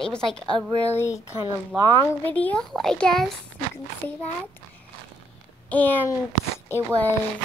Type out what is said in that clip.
It was like a really kind of long video, I guess you can say that. And it was.